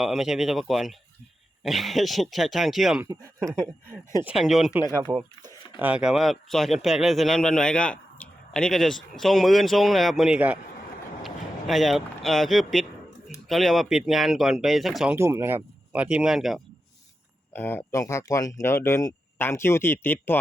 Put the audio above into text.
ไม่ใช่วิศวกร ช่างเชื่อม ช่างยนต์นะครับผม ก็ว่าซอยกันแพ็กเลยฉะนั้นวันไหนก็ อันนี้ก็จะส่งมื้ออื่นส่งนะครับมื้อนี้ก็ อาจจะคือปิด เขาเรียกว่าปิดงานก่อนไปสัก2 ทุ่มนะครับว่าทีมงานก็ ต้องพักผ่อนเดี๋ยวเดินตามคิวที่ติดพอ